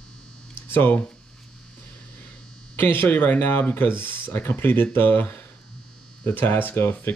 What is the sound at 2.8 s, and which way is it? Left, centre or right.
Speech, left.